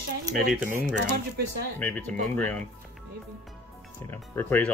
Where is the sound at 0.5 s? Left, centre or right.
Centre.